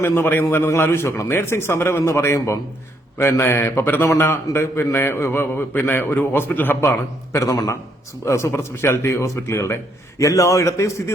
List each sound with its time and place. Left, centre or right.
0.0 s a man's voice: left
7.3 s a man's voice: left